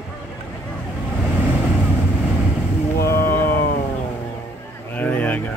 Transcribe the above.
Whoa. There you go.